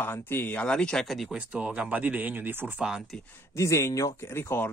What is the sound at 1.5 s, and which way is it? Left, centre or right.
Speech, right.